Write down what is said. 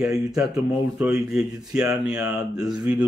Che ha aiutato molto gli egiziani a sviluppare.